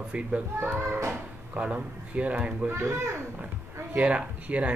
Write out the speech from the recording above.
feedback column. Here I am going to here I